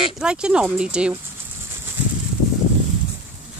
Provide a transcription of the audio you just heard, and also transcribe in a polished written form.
Like you normally do.